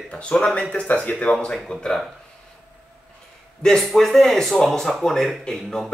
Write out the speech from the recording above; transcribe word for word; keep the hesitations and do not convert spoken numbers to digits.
Solamente hasta siete vamos a encontrar. Después de eso vamos a poner el nombre.